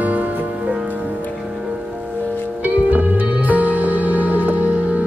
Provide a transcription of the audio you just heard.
(no speech)